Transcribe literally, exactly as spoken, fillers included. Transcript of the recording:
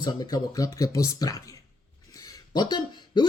Zamykało klapkę po sprawie. Potem były